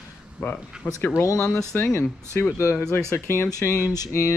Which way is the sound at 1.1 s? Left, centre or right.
Left.